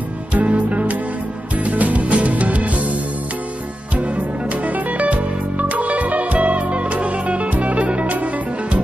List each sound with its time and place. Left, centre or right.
0.3 s music: right
3.9 s music: right